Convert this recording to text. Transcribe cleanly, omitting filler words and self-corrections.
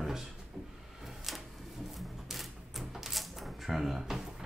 Trying to.